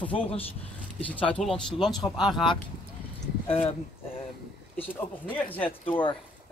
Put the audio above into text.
Vervolgens is het Zuid-Hollands landschap aangehaakt. Is het ook nog neergezet door